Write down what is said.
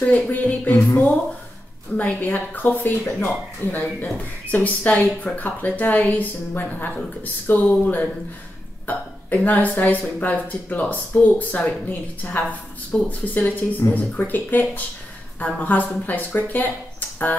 To it really before. Maybe had coffee, but not, you know. So we stayed for a couple of days and went and had a look at the school. And in those days we both did a lot of sports, so it needed to have sports facilities. There's a cricket pitch. My husband plays cricket.